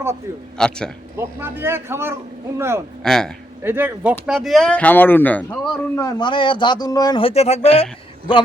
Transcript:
আচ্ছা। বকনা দিয়ে খামার উন্নয়ন। হ্যাঁ। এই যে বকনা দিয়ে খামার উন্নয়ন, খামার উন্নয়ন মানে এর জাত উন্নয়ন হইতে থাকবে।